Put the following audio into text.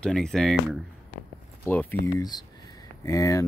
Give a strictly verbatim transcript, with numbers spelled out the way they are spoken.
Anything or blow a fuse. And